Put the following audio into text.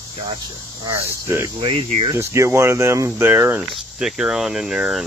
Gotcha. All right. So just laid here. Just get one of them there and stick her on in there. And